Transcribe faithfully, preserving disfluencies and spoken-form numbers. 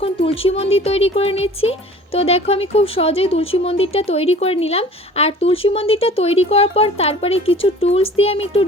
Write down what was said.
এখন তুলসী মন্দির তৈরি করে নিচ্ছি। তো দেখো, আমি খুব সহজেই তুলসী মন্দিরটা তৈরি করে নিলাম। আর তুলসী মন্দিরটা তৈরি করার পর তারপরে কিছু টুলস দিয়ে আমি একটু।